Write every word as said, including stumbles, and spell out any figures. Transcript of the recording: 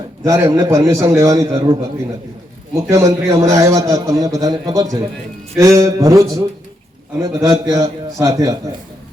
જ્યારે એમને પરમિશન લેવાની જરૂર હોતી નથી. મુખ્યમંત્રી હમણાં આવ્યા હતા, તમને બધાને ખબર છે કે ભરૂચ અમે બધા ત્યાં સાથે હતા.